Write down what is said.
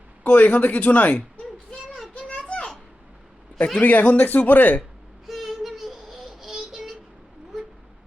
কই, এখান তো কিছু নাই। তুমি কি এখন দেখছো উপরে? হ্যাঁ, এইখানে।